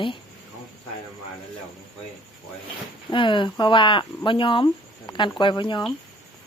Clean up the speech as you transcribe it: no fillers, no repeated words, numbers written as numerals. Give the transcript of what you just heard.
เขาใส่น้ำมาแล้วแล้วมันค่อยปล่อย เออ เพราะว่าบ่ยอม การกวยบ่ยอม